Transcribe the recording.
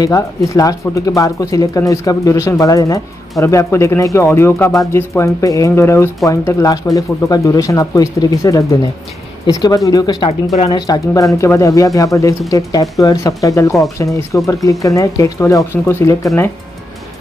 इस last photo के बार को सिलेक्ट करना है, इसका भी ड्यूरेशन बढ़ा देना है। और अभी आपको देखना है कि ऑडियो का बार जिस पॉइंट पे एंड हो रहा है उस पॉइंट तक लास्ट वाले फोटो का ड्यूरेशन आपको इस तरीके से रख देना है। इसके बाद वीडियो के स्टार्टिंग पर आना है। स्टार्टिंग पर आने के बाद अभी आप यहाँ पर देख सकते हैं tap to add subtitle का ऑप्शन है, इसके ऊपर क्लिक करना है, टेक्स्ट वाले ऑप्शन को सिलेक्ट करना है।